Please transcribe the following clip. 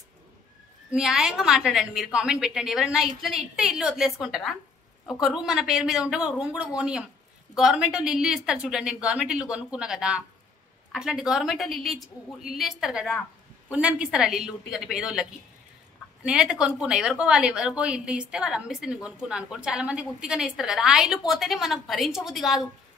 న్యాయంగా మాట్లాడండి, మీరు కామెంట్ పెట్టండి. ఎవరన్నా ఇట్లనే ఇట్టే ఇల్లు వదిలేసుకుంటారా? ఒక రూమ్ మన పేరు మీద ఉంటే ఒక రూమ్ కూడా పోనీయం. గవర్నమెంట్ వాళ్ళు ఇల్లు ఇస్తారు చూడండి, నేను గవర్నమెంట్ ఇల్లు కొనుక్కున్నా కదా, అట్లాంటి గవర్నమెంట్ వాళ్ళు ఇల్లు ఇస్తారు కదా, పుణ్యానికి ఇస్తారు వాళ్ళు ఇల్లు ఉట్టిగానే పేదోళ్ళకి. నేనైతే కొనుక్కున్నా, ఎవరికో వాళ్ళు ఎవరికో ఇల్లు ఇస్తే వాళ్ళు అమ్మిస్తే నేను కొనుక్కున్నాను అనుకోండి. చాలా మందికి ఉత్తిగానే ఇస్తారు కదా, ఆ ఇల్లు పోతేనే మనకు భరించబుద్ధి కాదు.